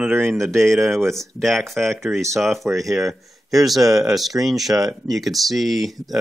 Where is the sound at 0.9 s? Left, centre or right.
Centre.